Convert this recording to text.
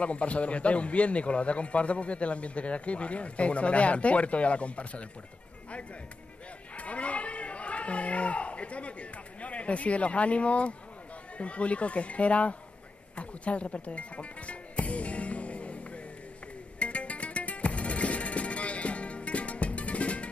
La comparsa de los gitanos. Fíjate, un viernes con la otra comparsa, pues fíjate el ambiente que hay aquí, Miriam. Esto es un homenaje al puerto y a la comparsa del puerto. Recibe los ánimos de un público que espera a escuchar el repertorio de esta comparsa.